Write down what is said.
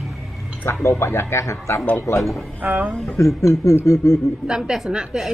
ផ្លាស់ប្ដូរបរិយាកាសតាមដងផ្លូវ អូតាមទស្សនៈទេ។